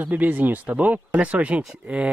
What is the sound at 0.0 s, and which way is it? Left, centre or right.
Speech, right.